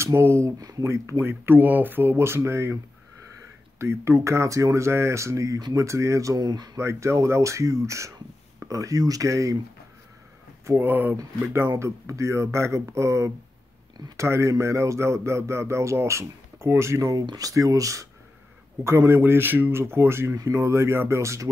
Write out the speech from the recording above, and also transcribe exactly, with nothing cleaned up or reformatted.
Mode when he when he threw off uh, what's the name? He threw Conte on his ass and he went to the end zone. Like that was, that was huge, a huge game for uh, McDonald, the, the uh, backup uh, tight end, man. That was that, that that that was awesome. Of course, you know, Steelers were coming in with issues. Of course, you you know the Le'Veon Bell situation.